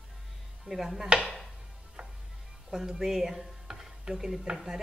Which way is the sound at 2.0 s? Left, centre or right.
Right.